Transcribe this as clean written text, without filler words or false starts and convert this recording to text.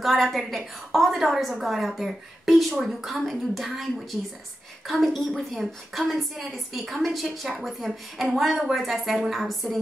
God out there today, all the daughters of God out there, be sure you come and you dine with Jesus. Come and eat with him. Come and sit at his feet. Come and chit chat with him. And one of the words I said when I was sitting